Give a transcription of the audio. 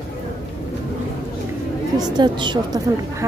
Fista ccurṭa n rebḥar.